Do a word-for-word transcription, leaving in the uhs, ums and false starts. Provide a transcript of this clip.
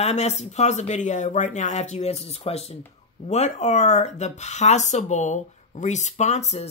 I'm asking you, pause the video right now after you answer this question. What are the possible responses?